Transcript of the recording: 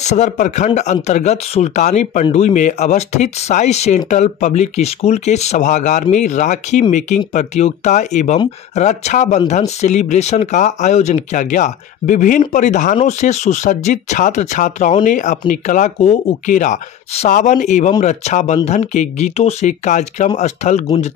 सदर प्रखंड अंतर्गत सुल्तानी पंडुई में अवस्थित साई central public school के सभागार में राखी मेकिंग प्रतियोगिता एवं रक्षाबंधन सेलिब्रेशन का आयोजन किया गया। विभिन्न परिधानों से सुसज्जित छात्र छात्राओं ने अपनी कला को उकेरा। सावन एवं रक्षाबंधन के गीतों से कार्यक्रम स्थल गूंज।